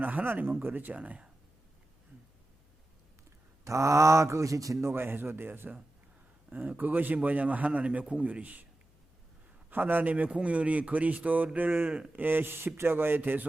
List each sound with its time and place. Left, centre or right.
0.0 s speech: right
3.6 s speech: right
4.9 s speech: right
9.6 s speech: right